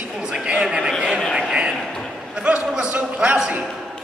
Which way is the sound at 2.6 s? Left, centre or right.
Centre.